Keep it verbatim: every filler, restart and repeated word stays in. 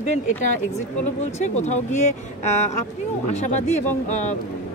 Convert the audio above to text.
এটা এক্সিট পোলও বলছে, কোথাও গিয়ে আপনিও আশাবাদী এবং।